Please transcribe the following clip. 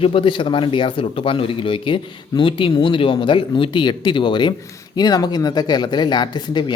70% DRC ഒട്ടുപാലിന് ഒരു കിലോയ്ക്ക് 103 രൂപ മുതൽ 108 രൂപ വരെ. ഇനി നമുക്ക് ഇന്നത്തെ കേരളത്തിലെ ലാറ്റക്സിന്റെ